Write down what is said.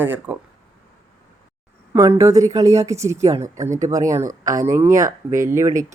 തീർക്കും. മണ്ഡോദരി കളിയാക്കി ചിരിക്കുകയാണ്. എന്നിട്ട് പറയാണ്, അനന്യ വെല്ലുവിളിക്ക്.